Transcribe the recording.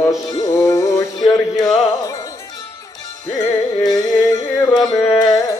Σου χέρια πήραμε.